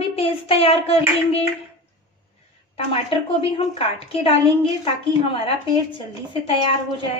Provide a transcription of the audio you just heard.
भी पेस्ट तैयार कर लेंगे। टमाटर को भी हम काट के डालेंगे ताकि हमारा पेस्ट जल्दी से तैयार हो जाए।